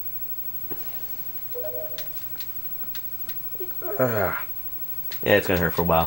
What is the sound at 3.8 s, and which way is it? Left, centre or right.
Speech, centre.